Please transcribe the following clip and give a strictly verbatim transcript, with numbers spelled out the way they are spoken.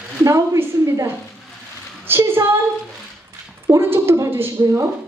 나오고 있습니다. 시선 오른쪽도 봐주시고요.